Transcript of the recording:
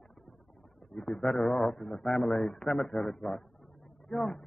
He'd be better off in the family cemetery plot. Joe.